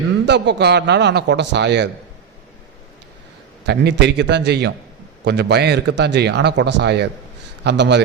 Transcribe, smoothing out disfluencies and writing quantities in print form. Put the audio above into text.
எந்த பக்கம் ஆடினாலும் ஆனால் குடம் சாயாது. தண்ணி தெறிக்கத்தான் செய்யும், கொஞ்சம் பயம் இருக்கத்தான் செய்யும், ஆனால் குடம் சாயாது. அந்த மாதிரி.